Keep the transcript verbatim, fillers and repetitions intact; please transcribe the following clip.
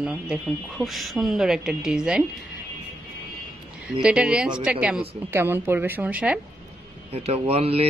দেখুন খুব সুন্দর একটা ডিজাইন। তো এটা রেঞ্জটা কেমন পড়বে সুমন সাহেব? এটা ওনলি।